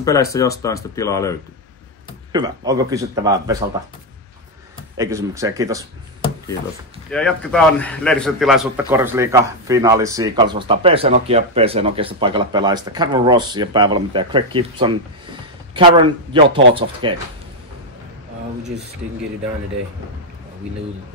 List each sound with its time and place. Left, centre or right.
0.0 s speech: centre
2.3 s a man's voice: centre
4.9 s a man's voice: centre
7.1 s a man's voice: centre